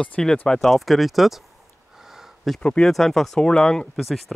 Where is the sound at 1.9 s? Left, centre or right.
Centre.